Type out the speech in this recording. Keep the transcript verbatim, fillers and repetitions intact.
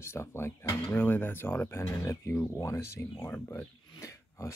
Stuff like that. Really, that's all dependent if you want to see more, but I'll